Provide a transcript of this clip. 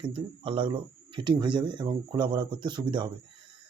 কিন্তু পাল্লাগুলো ফিটিং হয়ে যাবে এবং খোলা ভরা করতে সুবিধা হবে।